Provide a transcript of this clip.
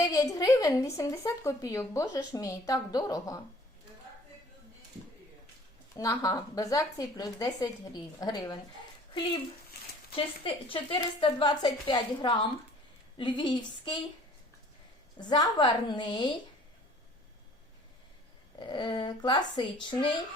9 гривень 80 копійок. Боже ж мій, так дорого. Ага, без акції плюс 10 гривень. Хліб 425 грам, львівський, заварний, класичний.